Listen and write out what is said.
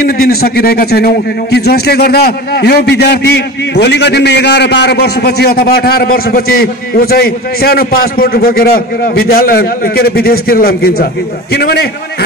किन दिन सकिरहेका छैनौँ कि जसले गर्दा यो विद्यार्थी भोलिको दिनमा 11-12 वर्षपछि अथवा 18 वर्षपछि ऊ चाहिँ सानो पासपोर्ट बोकेर विद्यालय के अरे विदेशतिर लम्किन्छ। किनभने।